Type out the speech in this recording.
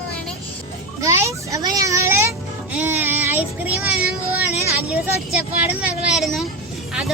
Guys, അപ്പൊ ഞങ്ങള് ice cream വാങ്ങാൻ പോവാണ്. അല്ലൂസ് ഒച്ചപ്പാടും ബഹളമായിരുന്നു. അത്.